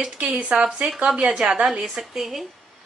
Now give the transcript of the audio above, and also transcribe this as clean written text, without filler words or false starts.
Test के हिसाब से कम या ज़्यादा ले सकते हैं।